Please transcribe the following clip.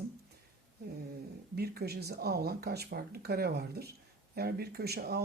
Bir köşesi A olan kaç farklı kare vardır? Eğer bir köşe A